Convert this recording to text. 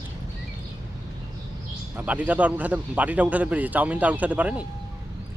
বাটিটা তো আর উঠাতে, বাটিটা উঠাতে পেরেছে, চাউমিনটা আর উঠাতে পারেনি।